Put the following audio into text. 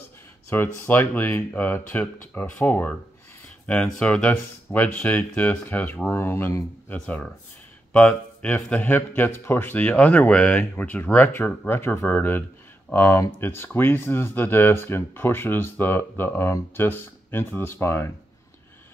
So it's slightly tipped forward. And so this wedge-shaped disc has room and etc. But if the hip gets pushed the other way, which is retroverted, it squeezes the disc and pushes the disc into the spine.